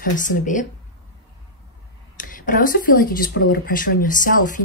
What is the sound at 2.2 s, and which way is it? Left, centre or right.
Speech, left.